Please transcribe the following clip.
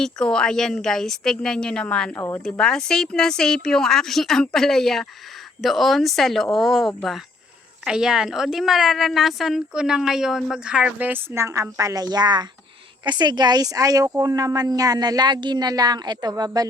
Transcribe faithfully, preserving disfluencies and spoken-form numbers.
Ko, ayan guys, tignan nyo naman, oh, 'di ba? Safe na safe yung aking ampalaya doon sa loob. Ayan, o di mararanasan ko na ngayon mag-harvest ng ampalaya. Kasi guys, ayaw ko naman nga na lagi na lang, eto, babalik.